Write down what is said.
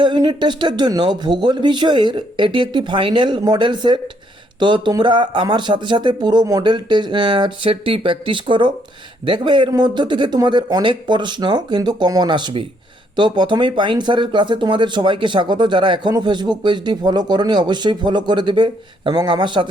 Unit টেস্টের জন্য ভূগোল বিষয়ের এটি একটি final model set. তো তোমরা আমার সাথে সাথে পুরো মডেল সেটটি প্র্যাকটিস করো, দেখবে এর মধ্য থেকে তোমাদের অনেক প্রশ্ন কিন্তু কমন আসবে। তো প্রথমেই পাইন স্যারের ক্লাসে তোমাদের সবাইকে স্বাগত। যারা এখনও ফেসবুক পেজটি ফলো করনি, অবশ্যই ফলো করে দেবে এবং আমার সাথে।